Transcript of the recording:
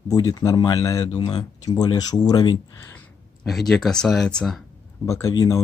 Будет нормально, я думаю. Тем более, что уровень, где касается боковина,